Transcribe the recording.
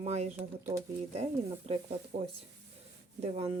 Майже готові ідеї, наприклад, ось диван.